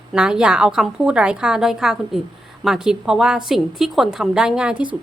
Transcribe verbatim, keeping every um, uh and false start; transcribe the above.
นะอย่าเอาคำพูดไร้ค่าด้อยค่าคนอื่น มาคิดเพราะว่าสิ่งที่คนทำได้ง่ายที่สุด